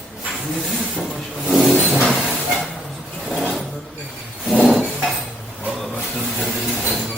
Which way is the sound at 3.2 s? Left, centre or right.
Centre.